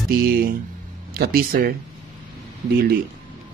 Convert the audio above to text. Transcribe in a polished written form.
Kati-teaser dili.